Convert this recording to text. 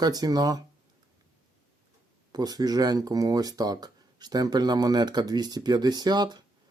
Ціна по свіженькому ось так. Штемпельна монетка 250.